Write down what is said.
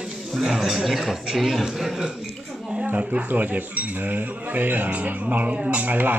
Nó có chi à, là tôi tôi thì peb noj nqaij laj.